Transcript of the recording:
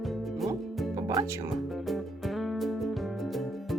Ну, побачимо.